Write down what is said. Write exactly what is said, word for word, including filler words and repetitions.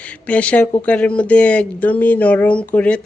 Pressure কুকারের মধ্যে একদমই নরম করে।